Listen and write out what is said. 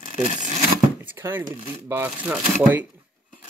It's kind of a deep box, not quite.